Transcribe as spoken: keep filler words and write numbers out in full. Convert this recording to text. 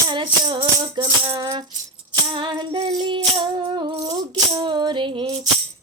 તારા ચોકમાં ચાંદલિયો ઉગ્યો રે.